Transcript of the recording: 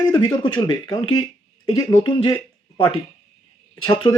নিয়ে তো বিতর্ক চলবে, কারণ কি এই যে নতুন যে পার্টি, ছাত্রদের।